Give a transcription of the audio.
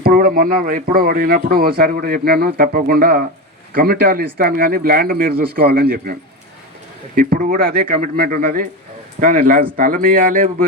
ఇప్పుడు కూడా మొన్న ఎప్పుడో అడిగినప్పుడు ఓసారి కూడా చెప్పినాను, తప్పకుండా కమిటీ హాల్ ఇస్తాను కానీ ల్యాండ్ మీరు చూసుకోవాలని చెప్పినాను. ఇప్పుడు కూడా అదే కమిట్మెంట్ ఉన్నది. కానీ స్థలం ఇవ్వాలి.